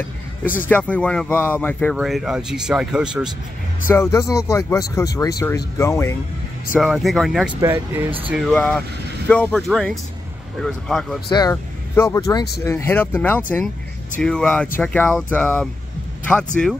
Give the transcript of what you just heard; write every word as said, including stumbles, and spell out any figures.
This is definitely one of uh, my favorite uh, G C I coasters. So it doesn't look like West Coast Racer is going. So I think our next bet is to uh, fill up our drinks. There goes Apocalypse there. Fill up our drinks and head up the mountain to uh, check out um, Tatsu.